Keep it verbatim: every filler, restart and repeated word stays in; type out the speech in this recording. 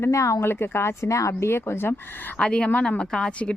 உடனே அவங்களுக்கு காய்ச்சினேன். அப்படியே கொஞ்சம் அதிகமாக நம்ம காய்ச்சிக்கிட்டு.